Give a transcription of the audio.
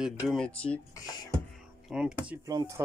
Dométic, un petit plan de